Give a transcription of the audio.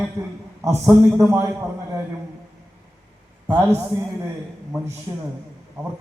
അസന്നിഗ്ധമായി പറഞ്ഞ കാര്യം, പാലസ്തീനിലെ മനുഷ്യന് അവർക്ക്.